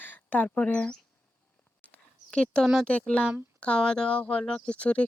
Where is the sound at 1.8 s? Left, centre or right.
Centre.